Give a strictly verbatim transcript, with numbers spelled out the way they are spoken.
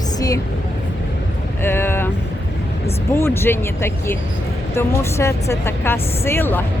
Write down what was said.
Всі е, збуджені такі, тому що це така сила.